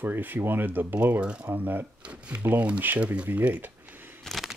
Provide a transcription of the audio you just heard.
For if you wanted the blower on that blown Chevy V8.